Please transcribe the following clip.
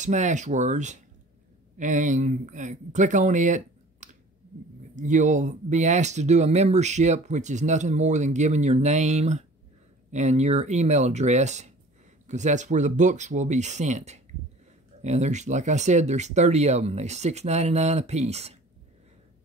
Smashwords and click on it. You'll be asked to do a membership, which is nothing more than giving your name and your email address, because that's where the books will be sent. And there's, like I said, there's 30 of them. They're $6.99 a piece.